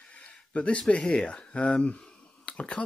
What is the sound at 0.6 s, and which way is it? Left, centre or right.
Speech, left.